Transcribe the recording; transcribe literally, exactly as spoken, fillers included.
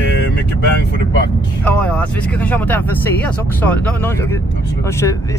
Mycket bang for the buck. Ja, ja, alltså vi ska kunna köra mot N F C S också. De, de, Absolut. de kör,